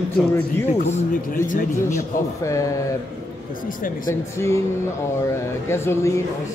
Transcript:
To reduce Bekommen wir gleichzeitig mehr Power. Of Das ist nämlich so. Benzene or gasoline or